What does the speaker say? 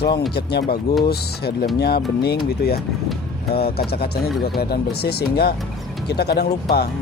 Catnya bagus, headlampnya bening gitu ya, kaca-kacanya juga kelihatan bersih, sehingga kita kadang lupa.